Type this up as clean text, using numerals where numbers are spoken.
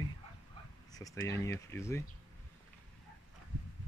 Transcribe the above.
Состояние фрезы.